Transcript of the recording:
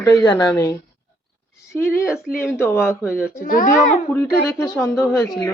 ওটাই জানা নেই। সিরিয়াসলি আমি তো অবাক হয়ে যাচ্ছি। যদিও আমার 20টা দেখে সন্দেহ হয়েছিল।